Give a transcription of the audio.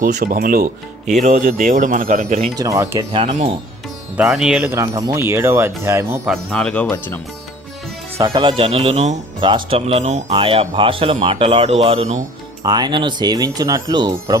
శుభములు. ఈరోజు దేవుడు మనకు అనుగ్రహించిన వాక్య ధ్యానము దానియేలు గ్రంథము 7వ అధ్యాయము 14వ వచనము. సకల జనులును రాష్ట్రములను ఆయా భాషలు మాటలాడువారును ఆయనను సేవించునట్లు.